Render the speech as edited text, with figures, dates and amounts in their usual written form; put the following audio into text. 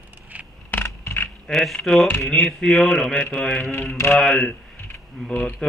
Esto, inicio, lo meto en un val botón.